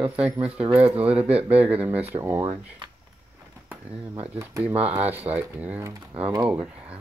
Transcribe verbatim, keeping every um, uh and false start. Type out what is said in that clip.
I think Mister Red's a little bit bigger than Mister Orange. Yeah, it might just be my eyesight, you know. I'm older.